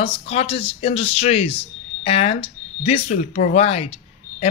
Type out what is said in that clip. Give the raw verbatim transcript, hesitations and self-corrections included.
Cottage industries, and this will provide.